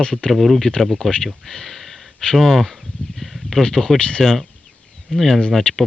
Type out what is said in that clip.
Треба руки, треба коштів. Що просто хочеться, ну, я не знаю, чи.